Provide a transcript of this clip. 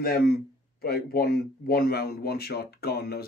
Them like one round, one shot, gone. That was